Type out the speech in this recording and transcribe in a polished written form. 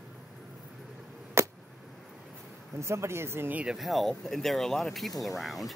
When somebody is in need of help and there are a lot of people around,